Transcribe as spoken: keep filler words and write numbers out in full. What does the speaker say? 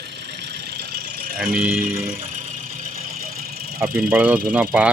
आणि हा पिंपळाचा जुना पहार.